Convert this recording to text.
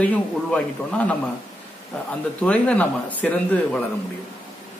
உள்வாங்கிட்டோம்னா நம்ம அந்த துறையில நம்ம சிறந்து வளர முடியும்.